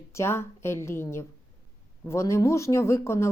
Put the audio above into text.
Життя еллінів. Вони мужньо виконали.